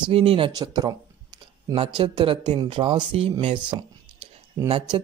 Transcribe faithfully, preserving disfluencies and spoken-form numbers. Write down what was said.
அஸ்வினி நட்சத்திரம். நட்சத்திரத்தின் ராசி மேசம். நட்ச.